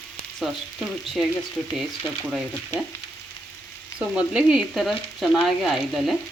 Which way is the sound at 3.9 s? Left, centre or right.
Centre.